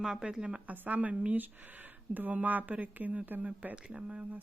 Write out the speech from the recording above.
Петлями, а саме між двома перекинутими петлями у нас.